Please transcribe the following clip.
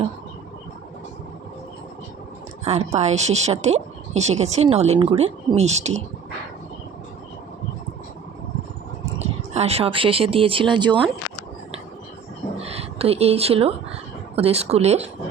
আর পায়েসের সাথে এসে গেছে নলেন গুড়ের মিষ্টি। আর সব শেষে দিয়েছিল জোয়ান। তো এই ছিল ওদের স্কুলের।